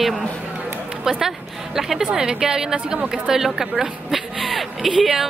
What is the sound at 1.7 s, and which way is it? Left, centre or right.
A woman's voice, centre.